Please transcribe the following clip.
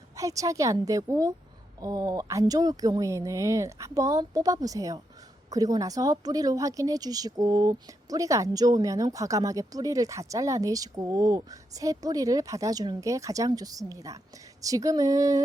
활착이 안 되고 안 좋을 경우에는 한번 뽑아보세요. 그리고 나서 뿌리를 확인해 주시고 뿌리가 안 좋으면 과감하게 뿌리를 다 잘라내시고 새 뿌리를 받아주는 게 가장 좋습니다. 지금은.